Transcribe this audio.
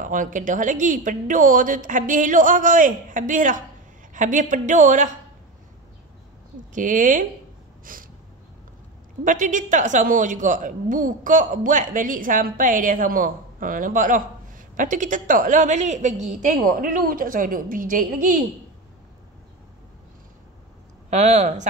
Orang Kedah lagi. Pedo tu habis elok lah kau eh. Habis dah. Habis pedo dah. Okey. Lepas tu dia tak sama juga. Buka buat balik sampai dia sama. Ha, nampak dah. Lepas tu kita tak lah balik bagi. Tengok dulu. Tak usah duk pergi jahit lagi. Ha.